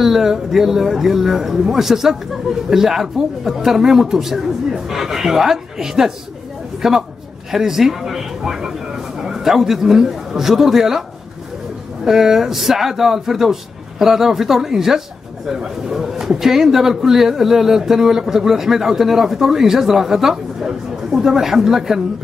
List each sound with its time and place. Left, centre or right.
0.0 s a man's voice: centre